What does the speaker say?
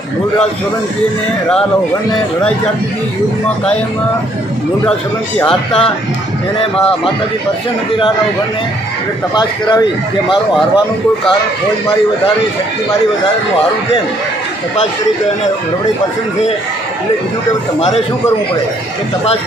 મૂળરાજ સોલંકીને રા નવઘણને લડાઈ ચાલતી હતી. યુદ્ધમાં કાયમ મૂળરાજ સોલંકી હારતા, એને માતાજી પ્રસન્ન હતી રા નવઘણને, એટલે તપાસ કરાવી કે મારું હારવાનું કોઈ કારણ, ફોજ મારી વધારે, શક્તિ મારી વધારે, હું હારું કેમ? તપાસ કરી તો એને વરવડી પ્રસન્ન છે. એટલે કીધું કે તમારે શું કરવું પડે કે તપાસ.